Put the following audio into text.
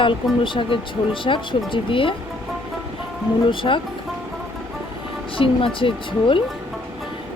লাল কুমড়ো শাকের ঝোল শাক সবজি দিয়ে, মূলো শাক, শিং মাছের ঝোল।